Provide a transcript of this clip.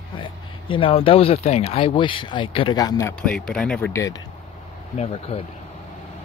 You know, that was a thing. I wish I could have gotten that plate, but I never did. Never could.